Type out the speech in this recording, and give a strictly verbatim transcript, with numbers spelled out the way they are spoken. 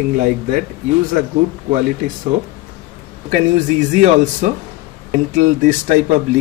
Like that. Use a good quality soap. You can use easy also. Gentle this type of